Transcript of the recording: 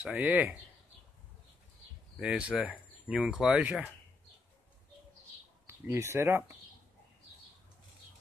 So yeah, there's the new enclosure, new setup.